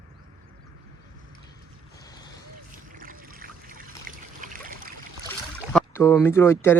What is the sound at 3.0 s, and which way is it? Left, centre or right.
Trickle, right.